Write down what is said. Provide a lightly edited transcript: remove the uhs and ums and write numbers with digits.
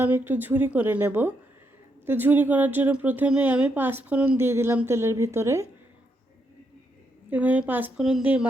আমি একটু ঝুরি করে নেব। তো ঝুরি করার জন্য প্রথমে আমি পাঁচফোড়ন দিয়ে দিলাম তেলের ভিতরে। এভাবে পাঁচফোড়ন দিয়ে।